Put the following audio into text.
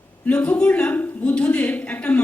লক্ষ্য করলাম বুদ্ধদেব একটা।